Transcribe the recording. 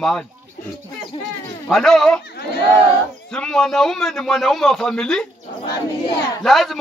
Mahali. Halo? Si mwanaume ni mwanaume wa familia? Lazima.